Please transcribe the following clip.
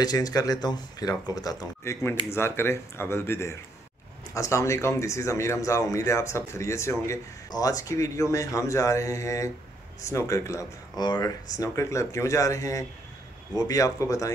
Change कर लेता हूँ, फिर आपको बताता हूँ। एक मिनट इंतज़ार करें, I will be there. अस्सलाम वालेकुम, this is Ameer Hamza. उम्मीद है आप सब खैरियत से होंगे। आज की वीडियो में हम जा रहे हैं स्नूकर क्लब, और स्नूकर क्लब क्यों जा रहे हैं वो भी आपको बताएंगे।